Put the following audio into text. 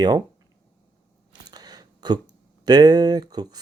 극대,